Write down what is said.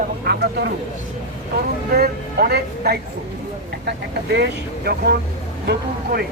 আমরা তরুণদের অনেক দায়িত্ব। একটা দেশ যখন নতুন করে।